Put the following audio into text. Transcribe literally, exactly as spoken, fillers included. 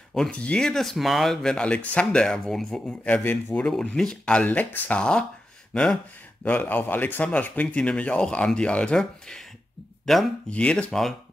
Und jedes Mal, wenn Alexander erwähnt wurde und nicht Alexa, ne, auf Alexander springt die nämlich auch an, die Alte, dann jedes Mal.